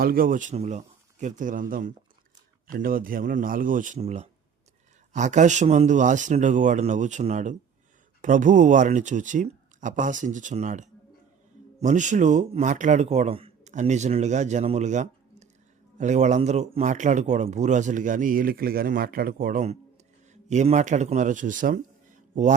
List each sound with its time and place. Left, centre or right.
0.0 s a man's voice: right